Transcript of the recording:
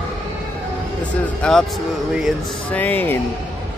This is absolutely insane.